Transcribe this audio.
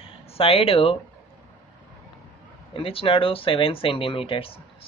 Side ఎంత ఇచ్చినాడు? 7 centimeters.